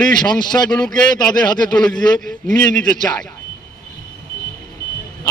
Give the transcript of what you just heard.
সংস্থাগুলোকে তাদের হাতে তুলে দিয়ে নিয়ে নিতে চায়।